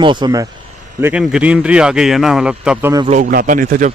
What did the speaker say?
मौसम है, लेकिन ग्रीनरी आ गई है ना। मतलब तब तो मैं व्लॉग बनाता नहीं था जब।